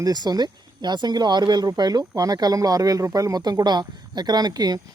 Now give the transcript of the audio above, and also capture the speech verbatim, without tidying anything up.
అందిస్తుంది. యాసంగిలో ఆరు వేల రూపాయలు, వానాకాలంలో ఆరు వేల రూపాయలు, మొత్తం కూడా ఎకరానికి.